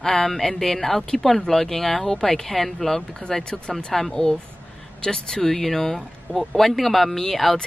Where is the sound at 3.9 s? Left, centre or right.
Centre.